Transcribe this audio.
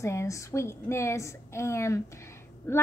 And sweetness and